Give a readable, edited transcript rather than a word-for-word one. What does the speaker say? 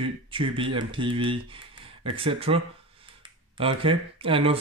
Tubi, MTV, etc. Okay, and also